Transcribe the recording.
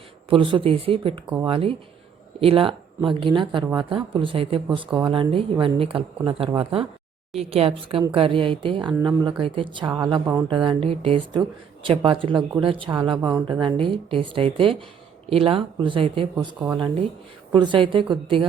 పులుసు తీసి పెట్టుకోవాలి. ఇలా మగ్గిన తర్వాత పులుసు అయితే పోసుకోవాలండి. ఇవన్నీ కలుపుకున్న తర్వాత ఈ క్యాప్సికమ్ కర్రీ అయితే అన్నంలోకి అయితే చాలా బాగుంటుందండి టేస్ట్. చపాతీలకు కూడా చాలా బాగుంటుందండి టేస్ట్ అయితే. ఇలా పులుసు అయితే పోసుకోవాలండి. పులుసు అయితే కొద్దిగా.